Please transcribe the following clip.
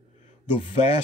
The vast